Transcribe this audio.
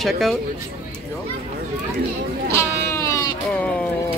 Checkout. Oh.